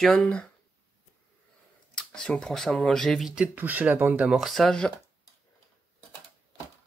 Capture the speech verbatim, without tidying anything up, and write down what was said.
Si on prend ça, moi j'ai évité de toucher la bande d'amorçage.